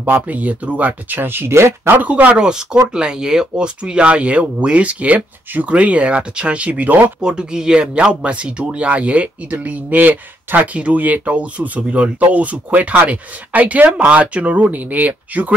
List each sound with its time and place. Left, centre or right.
0.0 s speech: right
1.2 s speech: right
1.9 s speech: right
7.2 s speech: centre